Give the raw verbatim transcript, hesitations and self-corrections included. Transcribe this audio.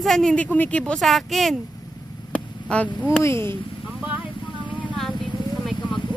Saan hindi kumikibo sa akin? Agoy. Ang bahay po namin yan nandito sa may Kamago.